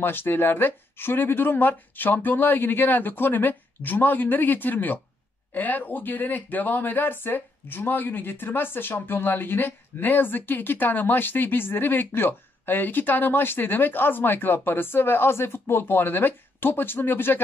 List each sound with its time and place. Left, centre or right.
0.0 s speech: left